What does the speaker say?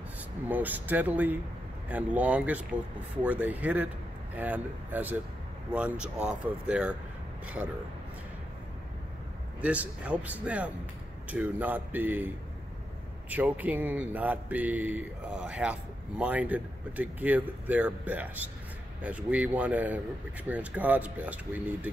most steadily and longest, both before they hit it and as it runs off of their putter. This helps them to not be choking, not be half-minded, but to give their best. As we want to experience God's best, we need to